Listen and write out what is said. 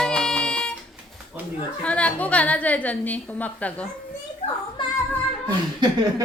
언니가 하나 꼭 안아줘야지 언니. 고맙다고. 고마워.